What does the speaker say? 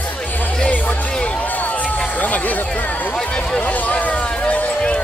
What team? What team? Yeah, Maria's up front.